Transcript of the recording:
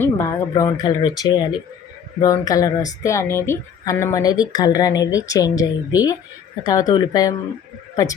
బాగా brown colour వచ్చేయాలి. Brown colour వస్తే అనేది అన్నం అనేది కలర్ అనేది చేంజ్ అయ్యిద్ది. తర్వాత ఉల్లిపాయ పచ్చి.